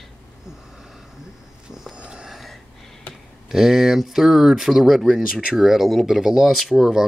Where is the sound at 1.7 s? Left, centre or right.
Centre.